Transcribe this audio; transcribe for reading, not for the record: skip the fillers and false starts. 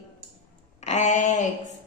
X.